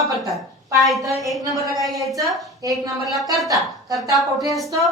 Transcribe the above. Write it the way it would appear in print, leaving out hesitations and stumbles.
वापरतात. पहा, इथं एक नंबरला काय घ्यायचं? एक नंबरला कर्ता. कर्ता कुठे असतो?